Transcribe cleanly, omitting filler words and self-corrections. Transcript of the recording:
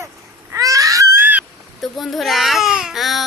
তো বন্ধুরা,